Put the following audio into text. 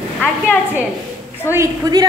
আর কে আছেন? শহীদ ক্ষুদিরাম।